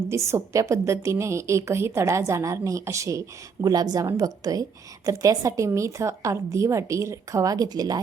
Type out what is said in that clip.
अगदी सोप्या पद्धतीने एकही तडा जाणार नाही असे गुलाबजामुन बघतोय. तर त्यासाठी मी इथं अर्धी वाटी खवा घेतलेला आहे.